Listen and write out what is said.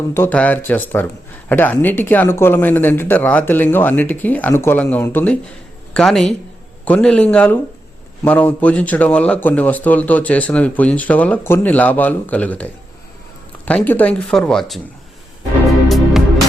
తయారు చేస్తారు. అంటే అన్నిటికీ అనుకూలమైనది ఏంటంటే రాతి లింగం అన్నిటికీ అనుకూలంగా ఉంటుంది. కానీ కొన్ని లింగాలు మనం పూజించడం వల్ల, కొన్ని వస్తువులతో చేసినవి పూజించడం వల్ల కొన్ని లాభాలు కలుగుతాయి. Thank you for watching.